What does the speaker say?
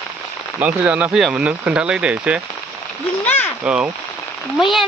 मा ओंख्रि जाना फैयामोन नों खोन्थालाय दे एसे। जोंना? औ। मैया।